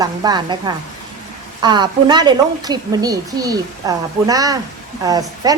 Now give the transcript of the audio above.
ลังบ้านนะคะ ปูนาได้ลงคลิปมื้อนี้ที่ปูนา แฟน